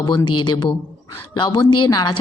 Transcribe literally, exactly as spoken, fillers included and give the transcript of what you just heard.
লবণ দিয়ে দেব। লবণ দিয়ে নাড়া।